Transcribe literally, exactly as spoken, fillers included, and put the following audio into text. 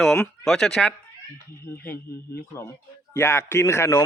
นมบอกชัด หิวขนม ๆ อยากกินขนม